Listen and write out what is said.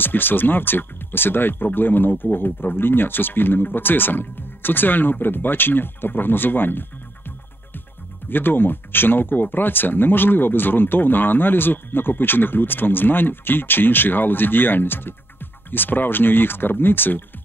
Суспільствознавців посідають проблеми наукового управління суспільними процесами, соціального передбачення та прогнозування. Відомо, що наукова праця неможлива без ґрунтовного аналізу накопичених людством знань в тій чи іншій галузі діяльності. І справжньою їх скарбницею.